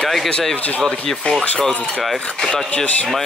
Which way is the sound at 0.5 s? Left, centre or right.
Left.